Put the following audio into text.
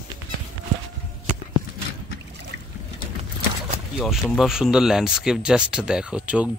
কি অসম্ভব সুন্দর ল্যান্ডস্কেপ, জাস্ট দেখো, চোখ।